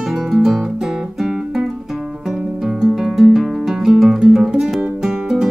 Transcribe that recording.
(no speech)